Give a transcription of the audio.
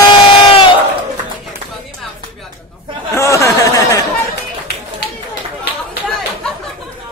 मैं आपसे प्यार करता हूँ।